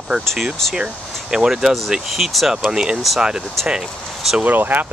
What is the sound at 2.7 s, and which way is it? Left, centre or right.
Speech, centre.